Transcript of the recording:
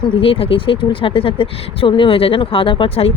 ভিজেই থাকি, সেই চুল ছাড়তে ছাড়তে সন্ধে হয়ে যায় জানো, খাওয়া দাওয়ার পর ছাড়ি।